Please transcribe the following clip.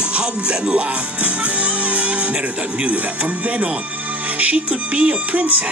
Hugged and laughed. Merida knew that from then on, she could be a princess.